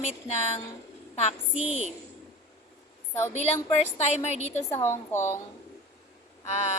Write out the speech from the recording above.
Ng taxi. So, bilang first timer dito sa Hong Kong,